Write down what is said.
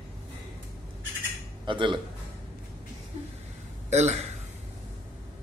Άντε, έλα. Έλα.